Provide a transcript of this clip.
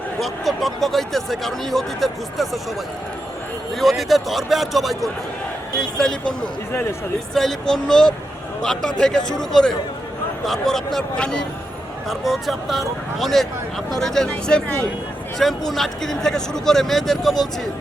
রক্ত টকবকাইতেছে, কারণ ইহুদিদের খুঁজতেছে সবাই, ইহুদিদের ধরবে আর জবাই করবে। ইসরায়েলি পণ্য, ইসরায়েলি পণ্য বাটা থেকে শুরু করে তারপর আপনার পানির, তারপর হচ্ছে আপনার অনেক আপনার ওই যে shampoo, night cream থেকে শুরু করে মেয়েদেরকে বলছি।